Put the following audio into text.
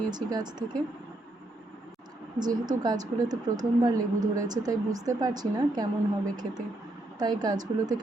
নিয়েছি গাছ থেকে। যেহেতু গাছগুলোতে প্রথমবার লেবু ধরেছে, তাই বুঝতে পারছি না কেমন হবে খেতে, তাই গাছগুলোতে।